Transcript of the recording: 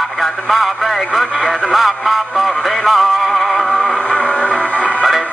I got the mop rag boogie as a mop mop all day long. Well, it's